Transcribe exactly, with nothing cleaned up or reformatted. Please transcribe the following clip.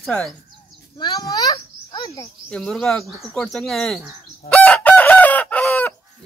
अच्छा है। मामू ये मुर्गा कुक्कड़ चंगे है।